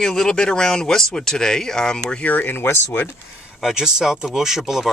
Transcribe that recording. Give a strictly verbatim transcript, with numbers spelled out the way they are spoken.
A little bit around Westwood today. Um, we're here in Westwood, uh, just south of Wilshire Boulevard.